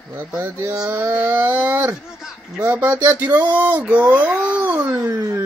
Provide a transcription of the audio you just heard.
Va a patear. Va a patear, tiró. Gol.